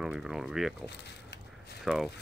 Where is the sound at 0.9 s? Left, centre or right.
Left.